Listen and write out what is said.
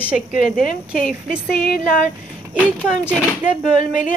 Teşekkür ederim. Keyifli seyirler. İlk öncelikle bölmeli